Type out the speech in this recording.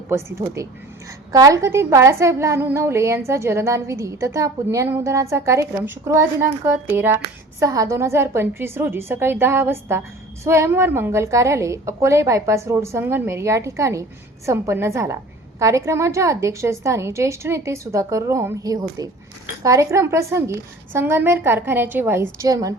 उपस्थित होते. कालकथित बाळासाहेब लहानू नवले यांचा जलदान विधी तथा पुण्यानुमोदनाचा कार्यक्रम शुक्रवार दिनांक 13/6/2025 रोजी सकाळी 10 वाजता स्वयंवर मंगल कार्यालय, अकोले बायपास रोड, संगमनेर या ठिकाणी संपन्न झाला. कार्यक्रमाच्या अध्यक्षस्थानी ज्येष्ठ नेते सुधाकर रोहम हे होते. कार्यक्रम प्रसंगी संगमनेर कारखान्याचे व्हाईस चेअरमन.